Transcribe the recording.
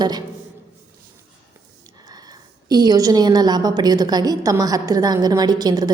ಈ ಯೋಜನೆಯನ್ನು ಲಾಭ ಪಡೆಯೋದಕ್ಕಾಗಿ ತಮ್ಮ ಹತ್ತಿರದ ಅಂಗನವಾಡಿ ಕೇಂದ್ರದಲ್ಲಿ.